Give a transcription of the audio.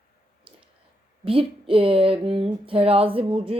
Bir terazi burcu.